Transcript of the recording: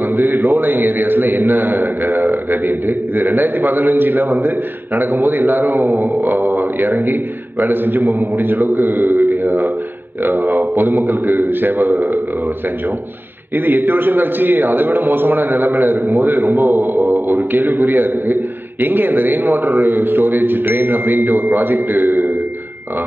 வந்து low lying ஏரியாஸில் என்ன கதின்ட்டு. இது 2015 வந்து நடக்கும்போது எல்லாரும் இறங்கி வேலை செஞ்சு முடிஞ்ச அளவுக்கு பொதுமக்களுக்கு சேவை செஞ்சோம். இது 8 வருஷம் கழிச்சு அதை விட மோசமான நிலைமையில இருக்கும்போது ரொம்ப ஒரு கேள்விக்குறியா இருக்கு. எங்கே இந்த rain water storage train அப்படின்ட்டு ஒரு ப்ராஜெக்ட்.